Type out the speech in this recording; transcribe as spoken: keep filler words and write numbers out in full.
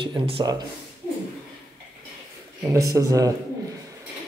Inside. And this is a